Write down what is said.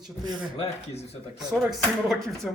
4. Легкість і все таке. 47 років цьому.